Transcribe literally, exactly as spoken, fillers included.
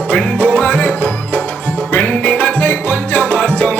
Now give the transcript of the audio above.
பெண்குமரன் பெண்ணினத்தை கொஞ்சமாச்சும்.